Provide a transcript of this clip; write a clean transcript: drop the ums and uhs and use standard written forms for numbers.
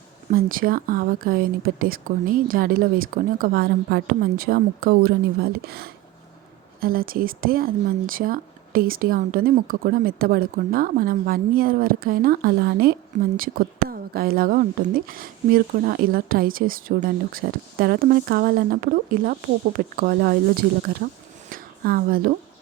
మంచిగా ఆవకాయని పెట్టేసుకొని జాడీలో వేసుకొని ఒక వారం పాటు మంచిగా ముక్క ఊరనివ్వాలి. అలా చేస్తే అది మంచిగా టేస్టీగా ఉంటుంది. ముక్క కూడా మెత్తబడకుండా మనం 1 ఇయర్ వరకైనా అలానే మంచి కొత్త ఆవకాయలాగా ఉంటుంది. మీరు కూడా ఇలా ట్రై చేసి చూడండి ఒకసారి. తర్వాత మనకి కావాలన్నప్పుడు ఇలా పోపు పెట్టుకోవాలి. ఆయిల్లో జీలకర్ర, ఆవాలు.